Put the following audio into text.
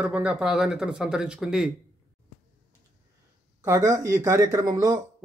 సందర్భంగా ప్రాధాన్యతను సంతరించుకుంది. కాగా ఈ కార్యక్రమంలో.